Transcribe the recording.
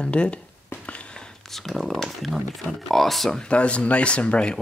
It's got a little thing on the front. Awesome. That is nice and bright.